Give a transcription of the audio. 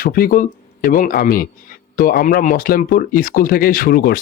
শফিকুল এবং আমি। তো আমরা মসলেমপুর স্কুল থেকেই শুরু করছি।